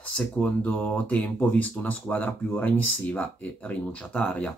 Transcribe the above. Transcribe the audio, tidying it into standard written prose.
Secondo tempo ho visto una squadra più remissiva e rinunciataria.